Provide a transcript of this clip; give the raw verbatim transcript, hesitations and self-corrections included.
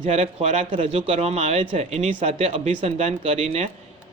જ્યારે ખોરાક રજૂ કરવામાં આવે છે એની સાથે અભિસંધાન કરીને.